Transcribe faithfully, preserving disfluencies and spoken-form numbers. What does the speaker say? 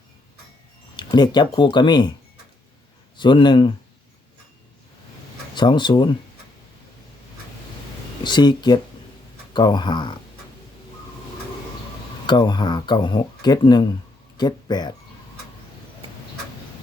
เลขจับคู่ก็มี ศูนย์หนึ่ง สองศูนย์ สี่เจ็ด เก้าห้า เก้าห้าเก้าหกเจ็ดหนึ่งเจ็ดแปด